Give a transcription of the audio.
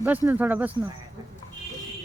बसना, थोडा बसना.